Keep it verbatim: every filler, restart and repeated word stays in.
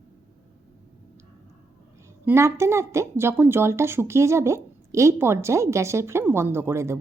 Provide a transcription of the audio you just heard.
নাড়তে নাড়তে যখন জলটা শুকিয়ে যাবে এই পর্যায়ে গ্যাসের ফ্লেম বন্ধ করে দেব।